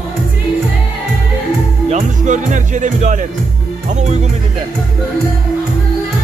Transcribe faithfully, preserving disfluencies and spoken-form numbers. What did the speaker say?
Yanlış gördüğün her şeye de müdahale et. Ama uygun bir dille.